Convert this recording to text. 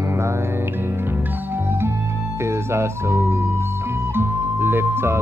Minds, fills our souls, lifts our